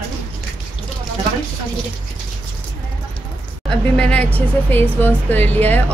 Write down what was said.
अभी मैंने अच्छे से फेस वॉश कर लिया है।